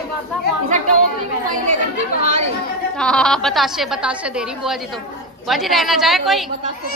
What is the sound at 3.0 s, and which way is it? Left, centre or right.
A woman's voice, centre.